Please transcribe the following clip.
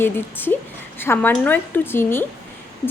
দিয়ে দিচ্ছি সামান্য একটু চিনি।